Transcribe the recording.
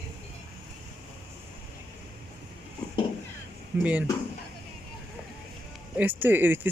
Bien. Este edificio.